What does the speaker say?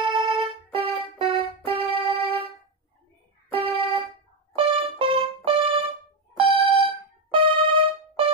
(no speech)